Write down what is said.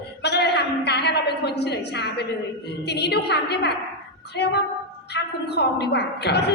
มันก็เลยทำการให้เราเป็นคนเฉื่อยชาไปเลย ทีนี้ด้วยความที่แบบเขาเรียกว่าภาคคุ้มครองดีกว่า ครับ ก็คือ